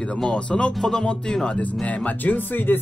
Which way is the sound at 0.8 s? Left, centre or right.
Left.